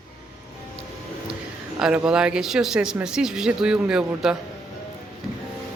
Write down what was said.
Arabalar geçiyor, ses mesi hiçbir şey duyulmuyor burada.